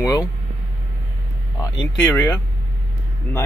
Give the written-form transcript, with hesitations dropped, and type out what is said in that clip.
Wheel, interior,